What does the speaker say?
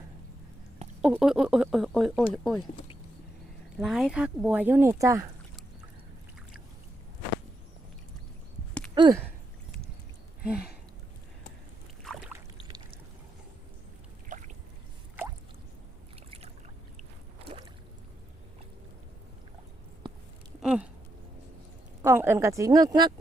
โอ้ย โอ้ย โอ้ย หลายคักบัวอยู่นี่จ้ะ กล้องเอิ้นก็สิงึกงัก